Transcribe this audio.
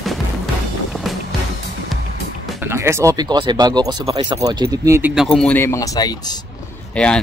Ang SOP ko kasi bago ako sumakay sa kotse, tinitignan ko muna yung mga sides. Ayan.